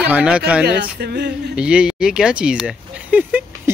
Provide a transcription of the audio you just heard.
खाना खाने से ये क्या चीज़ है?